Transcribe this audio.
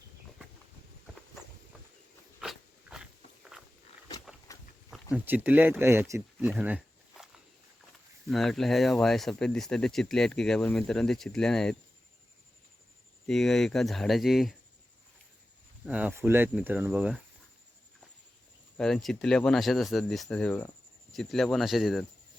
चितल्या आहेत का ह्या? चितल्या नाही. मला वाटलं ह्या ज्या वाय सफेद दिसतात ते चितल्या आहेत की काय, पण मित्रांनो ते चितल्या नाही आहेत, ती एका झाडाची फुलं आहेत मित्रांनो बघा. कारण चितल्या पण अशाच असतात दिसतात, हे बघा चितल्या पण अशाच येतात.